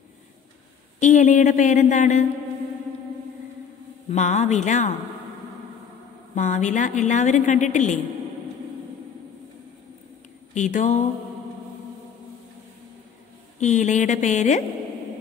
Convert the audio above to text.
ഈ ഇലയുടെ പേരെന്താണ്? മാവില. മാവില എല്ലാവരും കണ്ടിട്ടില്ലേ? ഇതോ, ഈ ഇലയുടെ പേര്?